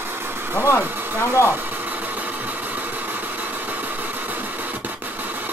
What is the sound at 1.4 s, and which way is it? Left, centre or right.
Vehicle, right.